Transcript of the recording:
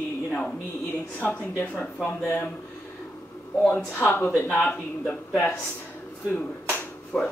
You know, me eating something different from them on top of it not being the best food for